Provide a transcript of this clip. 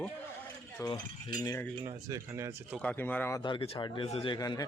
তো এই নিয়ে একজন আছে, এখানে আছে। তো কাকিমার আমার ধারকে ছাড় এসেছে এখানে।